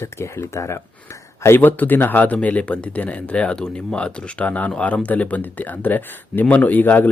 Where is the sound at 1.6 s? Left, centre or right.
Left.